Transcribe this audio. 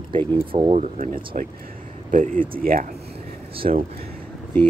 begging for order, and it's like, but it's, yeah. So the